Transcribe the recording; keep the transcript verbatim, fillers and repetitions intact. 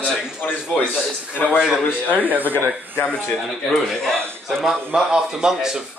On his voice in a way that was only ever going to damage it and ruin it. So mu- mu- after months of